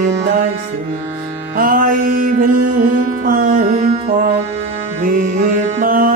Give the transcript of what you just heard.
I say, I will find fault with my.